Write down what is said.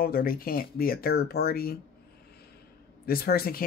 or they can't be a third party. This person can't.